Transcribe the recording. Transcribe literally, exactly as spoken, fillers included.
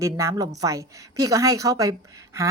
ดินน้ำลมไฟ พี่ก็ให้เขาไปหา